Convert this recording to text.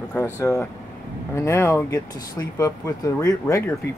Because I now get to sleep up with the regular people.